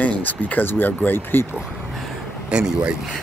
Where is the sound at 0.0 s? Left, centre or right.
Left.